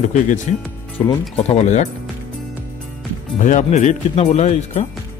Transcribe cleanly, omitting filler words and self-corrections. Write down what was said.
ঢুকে গেছি, চলুন কথা বলা যাক। भैया, आपने रेट कितना बोला है इसका?